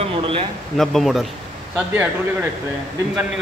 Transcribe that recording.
Model है। 90 model. सादी hydraulic tractor है, रिम करने।